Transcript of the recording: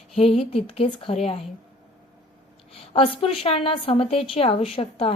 हेही तितकेच खरे आहे. अस्पृश्यांना समतेची आवश्यकता.